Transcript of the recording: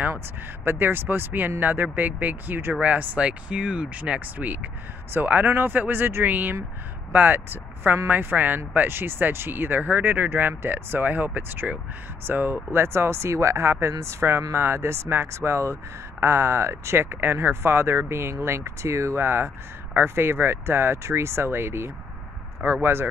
But there's supposed to be another big, big, huge arrest, like huge, next week. So I don't know if it was a dream, but from my friend, but she said she either heard it or dreamt it. So I hope it's true. So let's all see what happens from this Maxwell chick and her father being linked to our favorite Teresa lady, or was our